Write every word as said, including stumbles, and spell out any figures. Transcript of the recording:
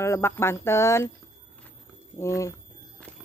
Lebak Banten. Nih.